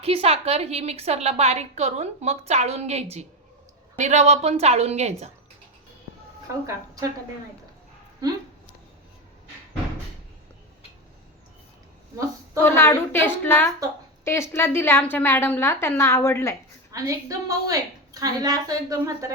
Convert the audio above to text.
अख्खी साखर ही मिक्सरला बारीक करून मग चाळून घ्यायची आणि रवा पण चाळून घ्यायचा. खाऊ का? छोटा दे नाही तर. हम्म? मस्त. तो लाडू एकदम मस्त. टेस्टला दिला आमच्या मॅडमला, त्यांना आवडलाय. आणि एकदम मऊ आहे खायला, असं एकदम म्हाताऱ्या.